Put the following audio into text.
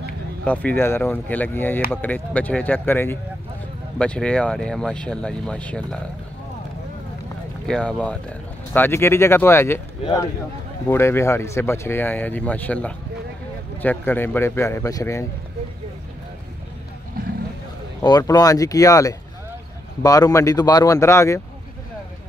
काफ़ी ज़्यादा रौनकें लगी हैं। ये बकरे बछड़े चेक करें जी, बछड़े आ रहे हैं माशाल्लाह जी माशाल्लाह, क्या बात है। साजी केड़ी जगह तो आया जी? बूढ़े बिहारी से बछड़े आए हैं जी माशाल्लाह। चेक करें, बड़े प्यारे बछड़े हैं जी। और पहलवान जी की हाल है? बाहरों मंडी तो बाहरों अंदर आ गए।